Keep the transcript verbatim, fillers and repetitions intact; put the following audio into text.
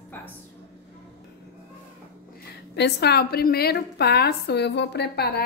Fácil. Pessoal, primeiro passo, eu vou preparar.